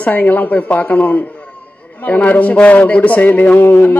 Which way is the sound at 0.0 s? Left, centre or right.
Left.